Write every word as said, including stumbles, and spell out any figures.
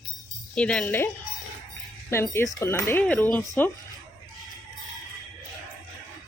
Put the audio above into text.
ఇదండి మేము తీసుకున్నది రూమ్స్.